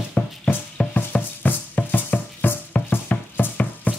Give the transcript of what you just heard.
(no speech)